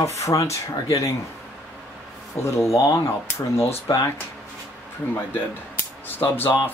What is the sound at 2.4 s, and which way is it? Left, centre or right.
Speech, left.